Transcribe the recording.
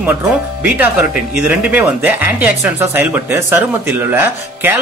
மற்றும் beta carotene இது ரெண்டுமே வந்து ஆன்டி ஆக்சிடென்ட்ஸா செயல்பட்டு சருமத்தில் உள்ள